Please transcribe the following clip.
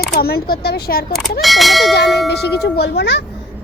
Comment করতে হবে, share করতে হবে। তোমরা তো জানোই, বেশি কিছু বলবো না।